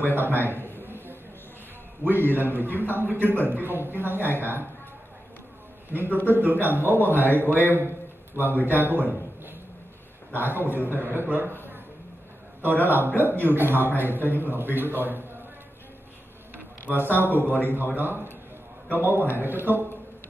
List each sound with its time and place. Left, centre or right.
0.0 s a man's voice: right
0.8 s a sound: right
2.0 s a man's voice: right
6.2 s a man's voice: right
10.3 s a man's voice: right
12.6 s a man's voice: right
16.9 s a man's voice: right
17.4 s a man's voice: left
17.9 s a man's voice: right
19.3 s a man's voice: right